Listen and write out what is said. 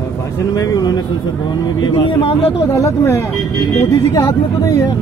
भाषण में भी उन्होंने संसद भवन में भी लेकिन ये मामला तो अदालत में है, मोदी जी के हाथ में तो नहीं है।